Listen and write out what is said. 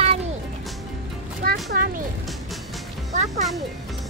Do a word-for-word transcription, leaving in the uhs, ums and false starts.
Climbing. Rock climbing. Rock climbing.